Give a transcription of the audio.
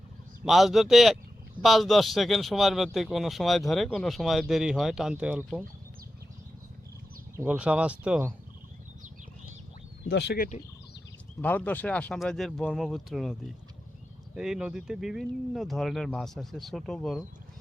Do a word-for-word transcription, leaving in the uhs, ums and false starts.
মাছ ধরতে পাঁচ দশ সেকেন্ড সময়ের মধ্যে কোনো সময় ধরে, কোনো সময় দেরি হয় টানতে অল্প। গোলসা মাছ তো। দর্শক, এটি ভারতবর্ষের আসাম রাজ্যের ব্রহ্মপুত্র নদী। এই নদীতে বিভিন্ন ধরনের মাছ আছে, ছোট বড়।